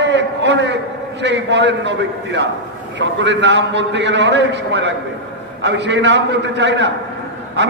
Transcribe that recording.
অনেক সেই বরেণ্য ব্যক্তিরা, সকলের নাম বলতে গেলে অনেক সময় লাগবে, আমি সেই নাম বলতে চাই না। আমি।